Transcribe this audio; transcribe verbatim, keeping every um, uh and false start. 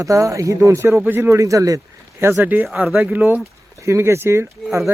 आता ही दोनशे रुपयाची लोडिंग चालली आहेत. ह्यासाठी अर्धा kilo humic acid, अर्धा.